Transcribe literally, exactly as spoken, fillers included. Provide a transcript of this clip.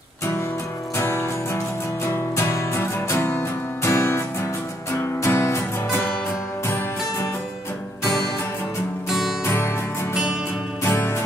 (no speech)